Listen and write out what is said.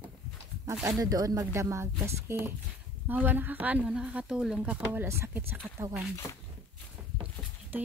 Mag ano doon, magdamag kasi nakakatulong, kakawala sakit sa katawan. Ito.